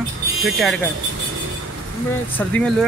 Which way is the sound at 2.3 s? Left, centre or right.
Centre.